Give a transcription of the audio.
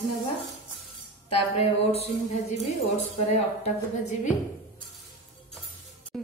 ନେବା। ତାପରେ ଓଟ୍ସ ହିଁ ଭାଜିବି, ଓଟ୍ସ ପରେ ଅଟାକୁ ଭାଜିବି।